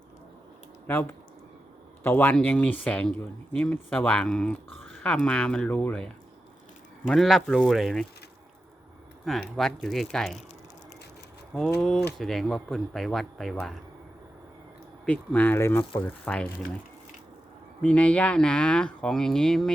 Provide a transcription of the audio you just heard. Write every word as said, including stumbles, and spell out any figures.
แล้ว ตะวันยังมีแสงอยู่ นี่มันสว่างข้ามมามันรู้เลยอะ เหมือนรับรู้เลยไหม อ่าวัดอยู่ใกล้ๆ โอ้ แสดงว่าเพิ่นไปวัดไปวา ปิกมาเลยมาเปิดไฟเห็นไหม มีนัยยะนะ ของอย่างนี้ไม่